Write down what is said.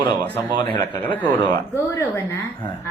ಗೌರವ, ಸಂಭಾವನೆ ಹೇಳಕ್ಕಾಗಲ್ಲ, ಗೌರವ. ಗೌರವನ.